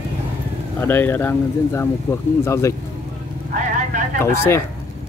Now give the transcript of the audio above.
Ở đây là đang diễn ra một cuộc giao dịch cẩu xe.